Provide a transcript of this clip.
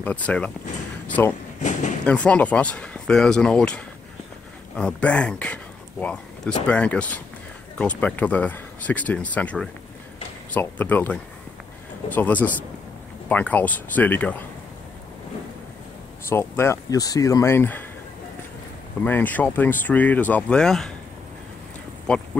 Let's say that. So in front of us there's an old bank. Wow, this bank goes back to the 16th century. So the building. So this is Bankhaus Seliger. So there you see the main shopping street is up there. But we